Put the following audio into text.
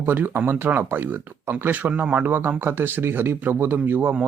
ભર્યું આમંત્રણ અપાયું હતું. અંકલેશ્વરના માંડવા ગામ ખાતે શ્રી હરિ પ્રબોધમ યુવા.